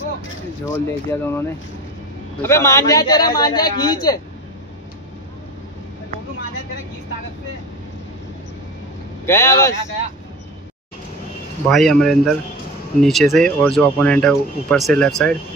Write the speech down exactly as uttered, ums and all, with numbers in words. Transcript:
झोल दे दिया दोनों ने। अबे मान जाए तेरा, मान जाए, खींच। गया बस। भाई अमरिंदर नीचे से और जो अपोनेंट है ऊपर से लेफ्ट साइड।